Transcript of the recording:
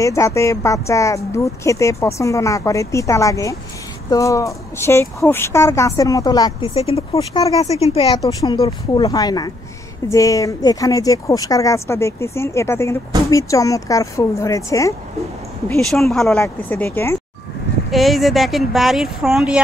যাতে বাচ্চা দুধ খেতে পছন্দ না করে, তিতা লাগে। তো সেই খোসকার গাছের মতো লাগতেছে, কিন্তু খোসকার গাছে কিন্তু এত সুন্দর ফুল হয় না। যে এখানে যে খোসকার গাছটা দেখতেছেন, এটাতে কিন্তু খুবই চমৎকার ফুল ধরেছে, ভীষণ ভালো লাগতেছে দেখে। এই যে দেখেন বাড়ির ফ্রন্ট।